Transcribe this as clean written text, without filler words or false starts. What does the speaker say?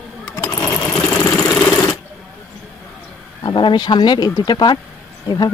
আবার আমি সামনের এই দুটো পার্ট এভাবে।